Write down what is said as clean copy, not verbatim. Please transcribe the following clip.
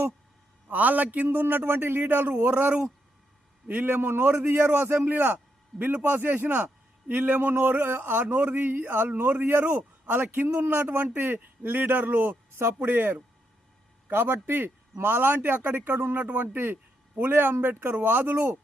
వాళ్ళ కింద ఉన్నటువంటి లీడర్లు ఓర్రారు, వీళ్ళేమో నోరు తీయరు. అసెంబ్లీలో బిల్లు పాస్ చేసిన వీళ్ళేమో వాళ్ళు నోరు తీయరు, వాళ్ళ కింద ఉన్నటువంటి లీడర్లు సప్పుడు చేయరు. కాబట్టి మాలాంటి అక్కడిక్కడ ఉన్నటువంటి పూలే అంబేద్కర్ వాదులు.